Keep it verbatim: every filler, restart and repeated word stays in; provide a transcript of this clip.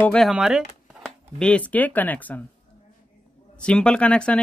हो गए हमारे बेस के connection, simple connection.